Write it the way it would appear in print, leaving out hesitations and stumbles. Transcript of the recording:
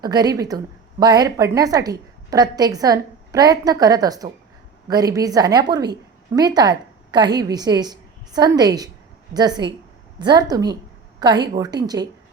गरिबीतून बाहेर पडण्यासाठी प्रत्येकजण प्रयत्न करत असतो. गरिबी जाण्यापूर्वी मिळतात काही विशेष संदेश, जसे जर तुम्ही काही गोष्टींचे.